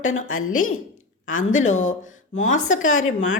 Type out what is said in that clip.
అల్లి అందులో మోసకారి.